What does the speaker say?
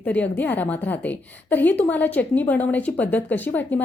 तरी अगदी आरामात राहते. तर ही तुम्हाला चटणी बनवण्याची पद्धत कशी वाटली?